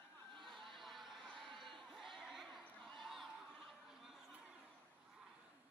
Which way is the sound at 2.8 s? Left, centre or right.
Centre.